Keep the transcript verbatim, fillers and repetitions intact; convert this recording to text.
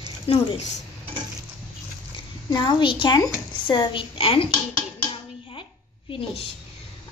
noodles. Now we can serve it and eat it. Now we had finished.